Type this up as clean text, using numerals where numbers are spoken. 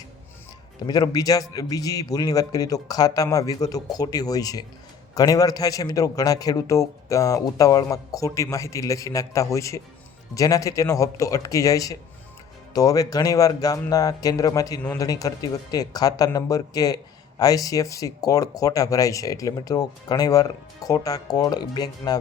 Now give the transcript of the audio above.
તો મિત્રો, બીજી ભૂલની વાત કરીએ તો ખાતામાં વિગતો ખોટી હોય છે. ઘણીવાર થાય છે મિત્રો, ઘણા ખેડૂતો ઉતાવળમાં ખોટી માહિતી લખી નાખતા હોય છે, જેનાથી તેનો હપ્તો અટકી જાય છે. તો હવે ઘણીવાર ગામના કેન્દ્રમાંથી નોંધણી કરતી વખતે ખાતા નંબર કે આઈસીએફસી કોડ ખોટા ભરાય છે. એટલે મિત્રો, ઘણીવાર ખોટા કોડ બેંકના.